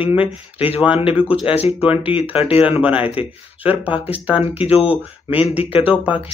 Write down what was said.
में रिजवान ने भी कुछ ऐसी 20-30 रन बनाए थे। सो यार पाकिस्तान की जो मेन दिक्कत है वो।